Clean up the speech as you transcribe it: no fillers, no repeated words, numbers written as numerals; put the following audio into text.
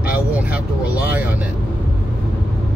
I won't have to rely on that.